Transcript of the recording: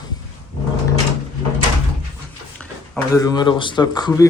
আমাদের রুমের অবস্থা খুবই।